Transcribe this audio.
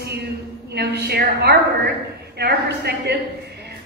To share our word and our perspective.